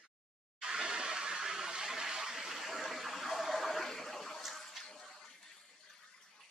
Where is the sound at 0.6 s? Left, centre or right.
Right; by 4.4 s centre.